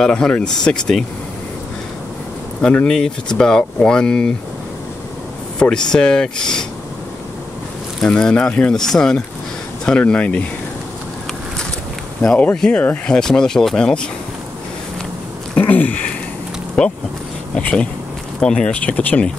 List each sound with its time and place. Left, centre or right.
0.0 s speech: centre
2.6 s speech: centre
5.6 s speech: centre
8.0 s speech: centre
12.2 s speech: centre; by 13.1 s left
13.1 s speech: centre
15.5 s sniff: left
16.8 s speech: left